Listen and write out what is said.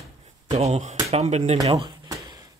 To tam będę miał.